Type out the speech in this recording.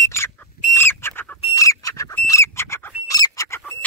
(no speech)